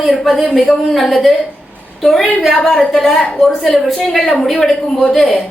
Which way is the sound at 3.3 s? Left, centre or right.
Centre.